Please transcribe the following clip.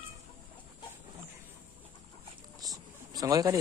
Sangoy ka.